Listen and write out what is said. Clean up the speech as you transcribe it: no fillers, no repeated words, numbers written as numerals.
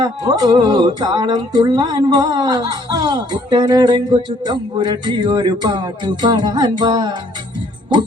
ഓ താളം തുള്ളാൻ വാ, കുട്ടനാടൻ കൊച്ചു തമ്പുരട്ടി ഒരു പാട്ട് പാടാൻ വാ.